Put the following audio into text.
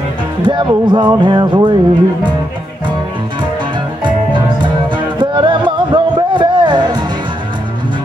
Devil's on his way. 30-month-old baby.